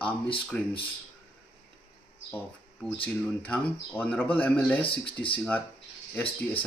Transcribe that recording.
Army screens of Pu Chinlunthang, Honorable MLA 60 Singngat ST.